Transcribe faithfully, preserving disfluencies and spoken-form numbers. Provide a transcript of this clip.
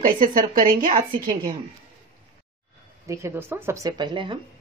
कैसे सर्व करेंगे आज सीखेंगे हम। देखिए दोस्तों, सबसे पहले हम।